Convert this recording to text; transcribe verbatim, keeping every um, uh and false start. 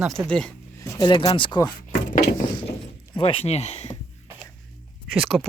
Wtedy elegancko właśnie wszystko.